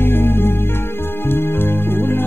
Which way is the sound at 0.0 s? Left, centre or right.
Left.